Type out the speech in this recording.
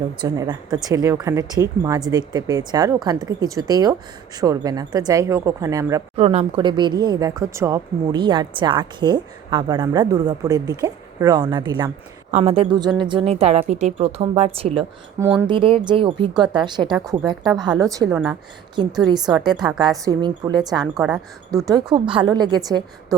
লোকজনেরা। তো ছেলে ওখানে ঠিক মাছ দেখতে পেয়েছে, আর ওখান থেকে কিছুতেই ও সরবে না। তো যাই হোক, ওখানে আমরা প্রণাম করে বেরিয়ে এই দেখো চপ, মুড়ি আর চা খেয়ে আবার আমরা দুর্গাপুরের দিকে রওনা দিলাম। আমাদের দুজনের জন্যই তারাপীঠে প্রথমবার ছিল। মন্দিরের যেই অভিজ্ঞতা সেটা খুব একটা ভালো ছিল না, কিন্তু রিসর্টে থাকা, সুইমিং পুলে চান করা দুটোই খুব ভালো লেগেছে। তো।